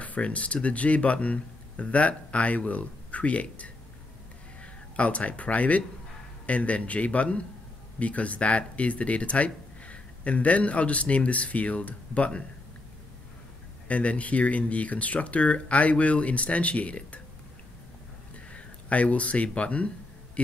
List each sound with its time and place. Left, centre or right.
0.0 s speech: left
4.9 s speech: left
13.8 s speech: left
18.3 s speech: left